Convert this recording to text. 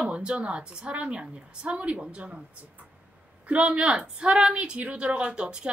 먼저 나왔지. 사람이 아니라 사물이 먼저 나왔지. 그러면 사람이 뒤로 들어갈 때 어떻게